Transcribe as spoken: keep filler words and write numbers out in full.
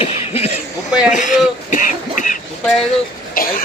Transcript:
ముప్పై ఐదు, ముప్పై ఐదు.